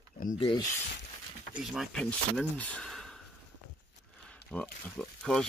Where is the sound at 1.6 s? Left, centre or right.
Centre.